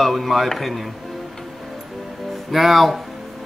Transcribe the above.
In my opinion. Now,